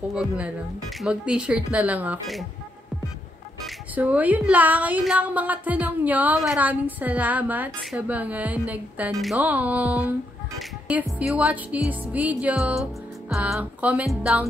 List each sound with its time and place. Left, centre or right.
0.1 s speech: centre
3.6 s a woman's voice: centre